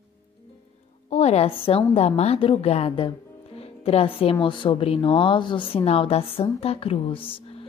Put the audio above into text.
Oração da Madrugada. Tracemos sobre nós o sinal da Santa Cruz.